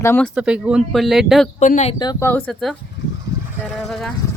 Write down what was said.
आता मस्तपैकी ऊन पडलंय, ढग पण नाही तर पावसाचं. तर बघा.